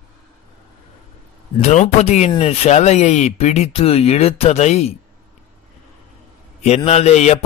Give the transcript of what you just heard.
திரௌபதியின் சேலையை பிடித்து இழுத்ததை என்னாலே.